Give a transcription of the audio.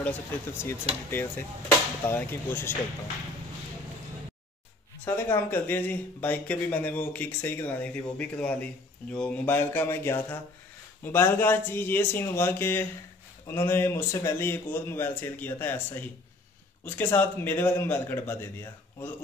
थोड़ा सा फिर तफसील से डिटेल से बताने की कोशिश करता हूँ। सारे काम कर दिया जी। बाइक के भी मैंने वो किक सही करवानी थी वो भी करवा ली। जो मोबाइल का मैं गया था, मोबाइल का जी ये सीन हुआ कि उन्होंने मुझसे पहले ही एक और मोबाइल सेल किया था ऐसा ही, उसके साथ मेरे वाले मोबाइल का डब्बा दे दिया और।